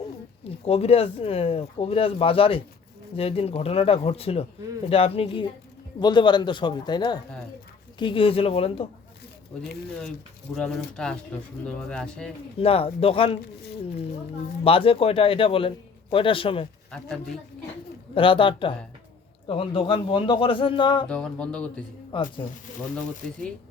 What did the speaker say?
কবিরাজ বাজারে যেদিন ঘটনাটা ঘটছিল, এটা আপনি কি বলতে পারেন তো সবই, তাই না? হ্যাঁ। কি কি হয়েছিল বলেন তো? ওই দিন ওই বুড়া মানুষটা আসলো, সুন্দরভাবে আসে। না, দোকান বাজে কয়টা এটা বলেন, কয়টার সময়? 8টার দিক। রাত 8টা? হ্যাঁ। তখন দোকান বন্ধ করেছেন না? দোকান বন্ধ করতেছি। আচ্ছা। বন্ধ করতেছি।